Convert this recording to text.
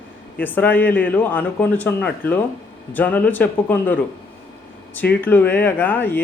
ఇశ్రాయేలీయులు అనుకొనుచున్నట్లు జనులు చెప్పుకొందురు. చీట్లు వేయగా.